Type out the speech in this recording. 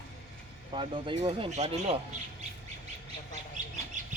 પાડો તો એવો છે ને, પાડી નો.